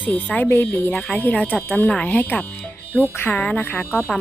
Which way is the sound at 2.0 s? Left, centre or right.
Left.